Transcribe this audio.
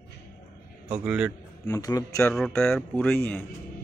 अगले मतलब चारों टायर पूरे ही हैं।